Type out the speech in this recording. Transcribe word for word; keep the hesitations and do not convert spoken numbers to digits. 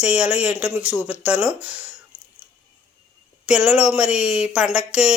చేయాలో ఏంటో మీకు చూపిస్తాను. పిల్లలు మరి పండక్కి.